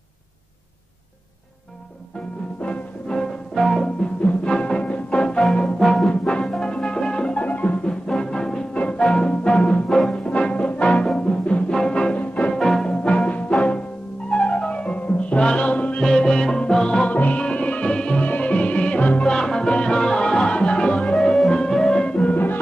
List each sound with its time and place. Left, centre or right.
2.6 s music: centre
4.0 s music: left
5.8 s music: centre
6.2 s music: centre
7.4 s music: left
12.5 s music: centre
12.9 s music: left
16.0 s music: centre
17.1 s music: left
19.3 s music: centre
22.3 s music: left